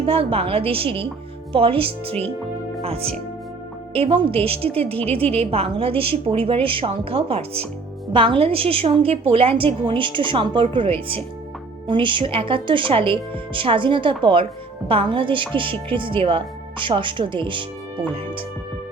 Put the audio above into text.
বেশিরভাগ বাংলাদেশিরই পলিশ স্ত্রী আছে এবং দেশটিতে ধীরে ধীরে বাংলাদেশি পরিবারের সংখ্যাও বাড়ছে। বাংলাদেশের সঙ্গে পোল্যান্ডের ঘনিষ্ঠ সম্পর্ক রয়েছে। 1971 সালে স্বাধীনতার পর বাংলাদেশকে স্বীকৃতি দেওয়া ষষ্ঠ দেশ পোল্যান্ড।